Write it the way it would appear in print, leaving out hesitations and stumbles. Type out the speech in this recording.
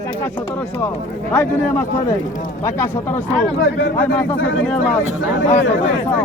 টাকা 1700। ভাই দুনিয়ার মাছ পাবে টাকা 1700। ভাই মাছ আছে দুনিয়ার মাছ। 1700।